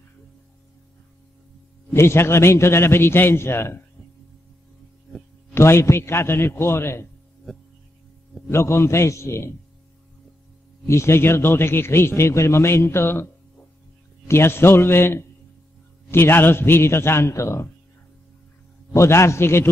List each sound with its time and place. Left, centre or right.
2.0 s a man's voice: left
5.5 s a man's voice: left
8.5 s a man's voice: left
10.9 s a man's voice: left
18.9 s a man's voice: left